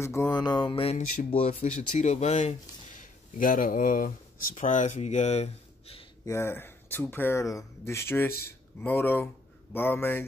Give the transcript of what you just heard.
What's going on, man? It's your boy Official Tito Bang. Got a surprise for you guys. Got two pair of Distress Moto Balmain.